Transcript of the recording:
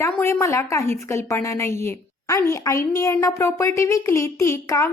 त्यामुळे मला काहीच कल्पना नाहीये. आणि आईंनी यांना प्रॉपर्टी विकली ती का?